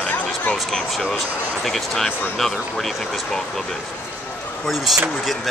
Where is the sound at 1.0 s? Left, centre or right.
Centre.